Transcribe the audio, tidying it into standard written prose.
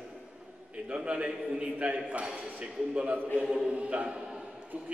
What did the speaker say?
E donale unità e pace secondo la tua volontà, tu che